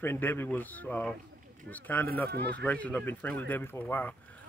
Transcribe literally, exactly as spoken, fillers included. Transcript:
Friend Debbie was uh, was kind enough and most gracious enough. Been friends with Debbie for a while.